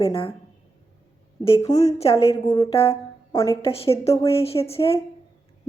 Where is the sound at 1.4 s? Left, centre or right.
Left.